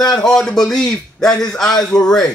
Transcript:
Not hard to believe that his eyes were red.